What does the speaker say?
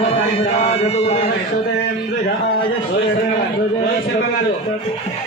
రోహిత్ శర్మ గారు.